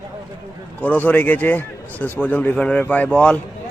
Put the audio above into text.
ক্রসও রেখেছে, শেষ পর্যন্ত ডিফেন্ডারের পায়ে বল।